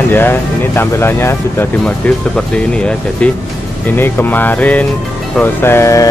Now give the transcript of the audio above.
Ya, ini tampilannya sudah dimodif seperti ini ya. Jadi ini kemarin proses.